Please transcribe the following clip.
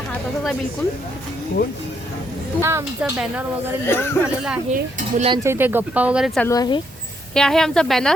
हा तसाच आहे बिलकुल. हा आमचा बॅनर वगैरे लावून झालेला आहे. मुलांच्या इथे गप्पा वगैरे चालू आहे. हे आहे आमचा बॅनर.